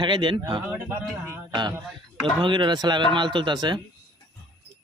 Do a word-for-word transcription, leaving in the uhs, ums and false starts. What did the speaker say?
ঠেকাই দেন। হ্যাঁ হ্যাঁ, তো ভগীরথ স্ল্যাবের মাল তুলতেছে।